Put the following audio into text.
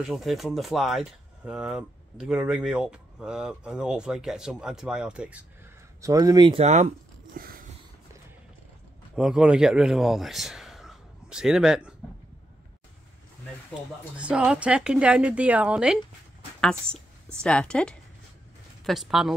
Something from the Flyde. They're going to ring me up and hopefully get some antibiotics. So in the meantime, we're going to get rid of all this. See you in a bit. So taking down of the awning has started. First panel.